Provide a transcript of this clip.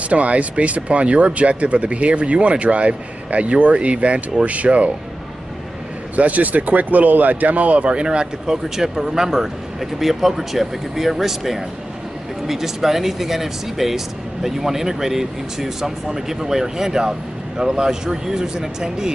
Customized based upon your objective of the behavior you want to drive at your event or show. So that's just a quick little demo of our interactive poker chip, but remember, it can be a poker chip, it could be a wristband, it can be just about anything NFC based that you want to integrate it into some form of giveaway or handout that allows your users and attendees.